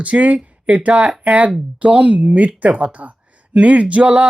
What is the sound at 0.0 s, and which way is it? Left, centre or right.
Speech, right.